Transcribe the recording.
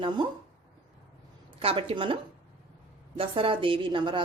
కాబట్టి మనం దసరా దేవి.